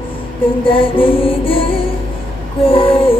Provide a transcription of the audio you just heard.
等待你的归。